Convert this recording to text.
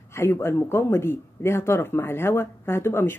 هيبقى المقاومة دي لها طرف مع الهواء فهتبقى مش.